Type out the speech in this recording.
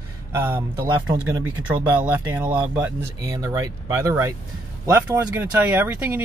The left one's going to be controlled by the left analog buttons and the right by the right. Left one is going to tell you everything you need.